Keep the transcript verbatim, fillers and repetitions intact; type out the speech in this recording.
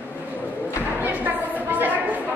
Agnieszka głosowała.